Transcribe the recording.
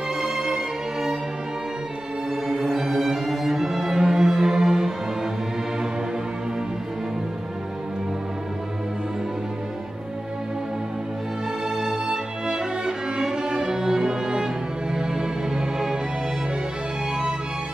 (no speech)